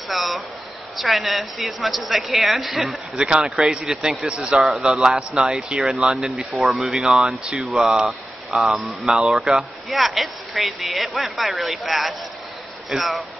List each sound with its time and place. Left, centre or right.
0.1 s speech: centre
3.2 s a man's voice: centre
5.0 s speech: centre
9.0 s speech: centre